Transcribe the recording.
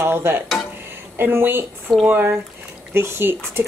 It and wait for the heat to